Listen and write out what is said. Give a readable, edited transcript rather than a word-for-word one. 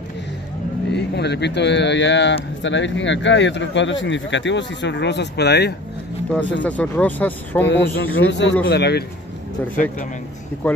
Y como les repito, ya está la Virgen acá y otros cuadros significativos y son rosas para ella. Todas estas son rosas, rombos, son rosas círculos. Para la Virgen. Perfecto. Exactamente. ¿Y cuál